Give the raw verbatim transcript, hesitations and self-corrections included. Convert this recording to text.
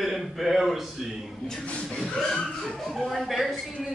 Embarrassing. More embarrassing than.